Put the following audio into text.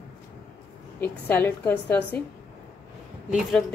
एक सैलेड का इस तरह से लीफ रख।